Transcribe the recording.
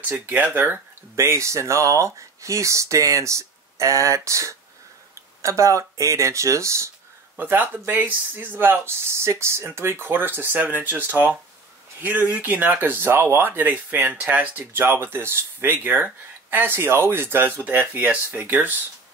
Together, base and all, he stands at about 8 inches. Without the base, he's about 6 3/4 to 7 inches tall. Hiroyuki Nakazawa did a fantastic job with this figure, as he always does with FES figures.